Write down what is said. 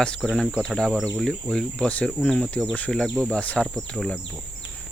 কাজ করেন, আমি কথাটা আবারও বলি, ওই বসের অনুমতি অবশ্যই লাগবে বা ছাড়পত্র লাগবে।